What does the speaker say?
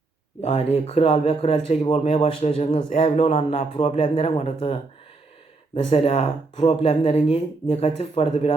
Yani kral ve kraliçe gibi olmaya başlayacaksınız. Evli olanlar problemlerin vardı. Mesela problemlerini negatif vardı biraz.